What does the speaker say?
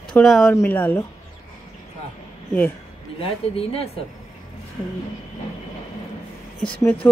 थोड़ा और मिला लो। हाँ। ये मिला तो दी ना सब। इसमें।